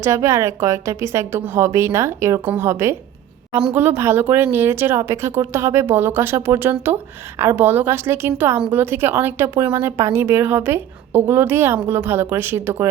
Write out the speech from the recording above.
যাবে আর কয়েকটা পিস একদম হবেই না, এরকম হবে। আমগুলো ভালো করে নেড়ে চেড়ে অপেক্ষা করতে হবে বলক আসা পর্যন্ত। আর বলক আসলে কিন্তু আমগুলো থেকে অনেকটা পরিমাণে পানি বের হবে, ওগুলো দিয়ে আমগুলো ভালো করে সিদ্ধ করে।